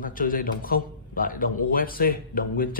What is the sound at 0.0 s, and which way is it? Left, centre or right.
A man's voice, left.